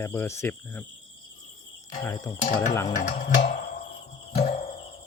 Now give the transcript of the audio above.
เบอร์ 10นะครับ คลายตรงคอด้านหลังหน่อย